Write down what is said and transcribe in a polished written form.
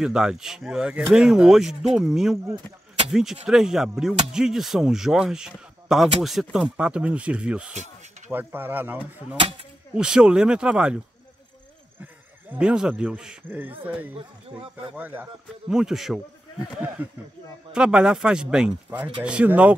Atividade. Venho hoje, domingo, 23 de abril, dia de São Jorge, para você tampar também no serviço. Pode parar não, senão... O seu lema é trabalho. Benza a Deus. É isso aí, tem que trabalhar. Muito show. Trabalhar faz bem. Faz bem. Sinal.